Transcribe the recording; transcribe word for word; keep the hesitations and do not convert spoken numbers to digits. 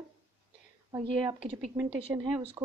और ये आपकी जो पिगमेंटेशन है उसको।